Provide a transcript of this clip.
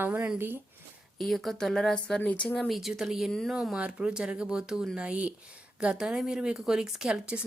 అవునండి, ఈ యొక్క తులరాశి వారు నిజంగా మీ జీవితంలో ఎన్నో మార్పులు జరగబోతూ ఉన్నాయి. గతంలో మీరు మీకు కొలీగ్స్కి హెల్ప్ చేసిన